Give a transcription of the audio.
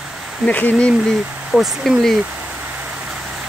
מכינים לי, עושים לי.